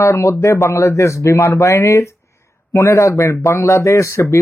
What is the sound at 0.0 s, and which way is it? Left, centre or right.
Speech, left.